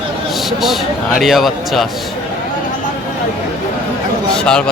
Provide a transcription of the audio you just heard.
আড়িয়া বাচ্চা, ষাঁড়।